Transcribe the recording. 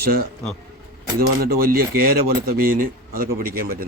ഇത് വന്നിട്ട് വലിയ കേര പോലത്തെ മീൻ, അതൊക്കെ പിടിക്കാൻ പറ്റും.